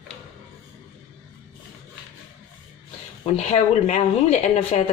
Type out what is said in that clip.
ونحاول معاهم لأن في هذا.